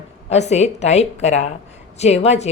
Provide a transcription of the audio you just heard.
असे टाईप करा. जेव्हा जेव्हा.